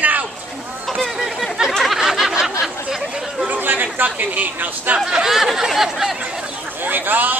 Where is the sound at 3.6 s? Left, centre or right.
Right.